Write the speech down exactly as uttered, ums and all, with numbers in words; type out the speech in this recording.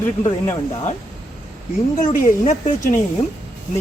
இருக்கின்றது என்னவென்றால், எங்களுடைய இனப்பிரச்சனையையும் இந்த.